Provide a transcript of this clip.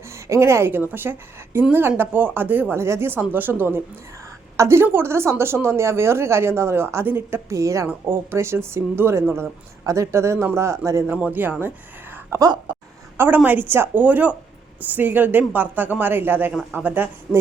എങ്ങനെയായിരിക്കുന്നു. പക്ഷേ ഇന്ന് കണ്ടപ്പോൾ അത് വളരെയധികം സന്തോഷം തോന്നി. അതിലും കൂടുതൽ സന്തോഷം തോന്നിയ വേറൊരു കാര്യം എന്താണെന്നറിയോ? അതിനിട്ട പേരാണ് ഓപ്പറേഷൻ സിന്ദൂർ എന്നുള്ളത്. അതിട്ടത് നമ്മുടെ നരേന്ദ്രമോദിയാണ്. അപ്പോൾ അവിടെ മരിച്ച ഓരോ സ്ത്രീകളുടെയും ഭർത്താക്കന്മാരെ ഇല്ലാതാക്കണം. അവരുടെ.